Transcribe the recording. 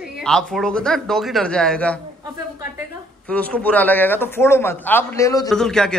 आप फोड़ोगे ना डॉगी डर जाएगा और फिर वो काटेगा, फिर उसको बुरा लगेगा, तो फोड़ो मत, आप ले लो। मृदुल क्या कह?